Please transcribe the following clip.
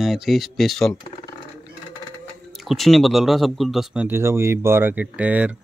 आए थे स्पेशल, कुछ नहीं बदल रहा, सब कुछ 10-35 है। यही 12 के टायर।